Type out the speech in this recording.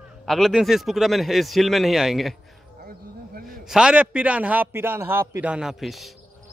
अगले दिन से इस पुकरा में, इस झील में नहीं आएंगे। सारे पिरान्हा पिरान्हा पिरान्हा फिश।